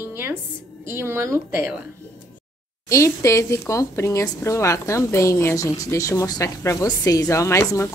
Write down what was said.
E uma Nutella. E teve comprinhas pro lá também, minha gente. Deixa eu mostrar aqui pra vocês, ó. Mais uma.